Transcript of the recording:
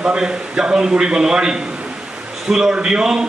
ভাৱে যাপন কৰিব নোৱাৰি। স্থূলৰ নিয়ম।